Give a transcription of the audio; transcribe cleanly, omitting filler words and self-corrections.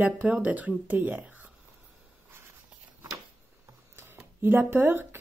A peur d'être une théière. Il a peur.